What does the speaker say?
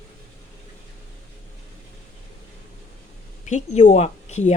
พริกหยวกเขีย